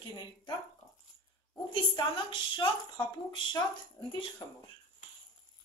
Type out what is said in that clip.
Կեների տակ կա։ Ու պիտի ստանանք շատ փափուկ, շատ ընտիր խմոր։